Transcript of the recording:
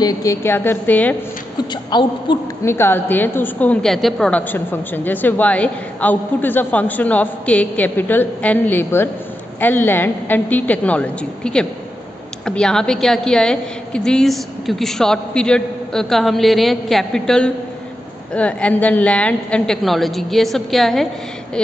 लेके क्या करते हैं, कुछ आउटपुट निकालते हैं, तो उसको हम कहते हैं प्रोडक्शन फंक्शन। जैसे Y output is a function of K capital, N labour, L land and T technology. ठीक है, अब यहाँ पे क्या किया है कि दीज, क्योंकि शॉर्ट पीरियड का हम ले रहे हैं, capital and then land and technology, ये सब क्या है?